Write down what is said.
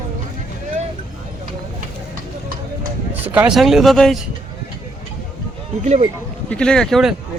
काय सांगले दादा याची? इकले बाई. इकले का? केवढ्या?